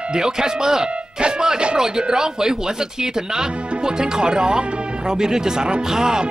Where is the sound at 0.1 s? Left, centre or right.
Right.